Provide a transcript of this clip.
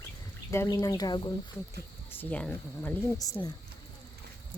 Dami ng dragon fruit eh. Yan, malinis na.